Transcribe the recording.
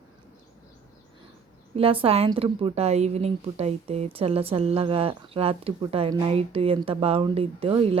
ఇలా సాయంత్రం పూట, ఈవినింగ్ పూట అయితే చల్ల చల్లగా, రాత్రిపూట నైట్ ఎంత బాగుండిద్దో ఇలా.